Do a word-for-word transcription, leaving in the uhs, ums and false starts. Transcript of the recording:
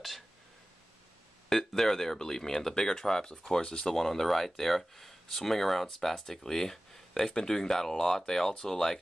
They're there, believe me. And the bigger triops, of course, is the one on the right there, swimming around spastically. They've been doing that a lot. They also like